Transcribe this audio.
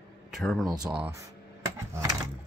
Terminals off.